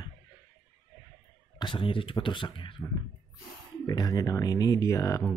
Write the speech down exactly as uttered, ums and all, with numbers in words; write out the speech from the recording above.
Kasarnya itu cepat rusak ya teman. Bedanya dengan ini dia.